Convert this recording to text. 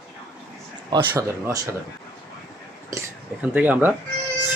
অসাধারণ, অসাধারণ। এখান থেকে আমরা।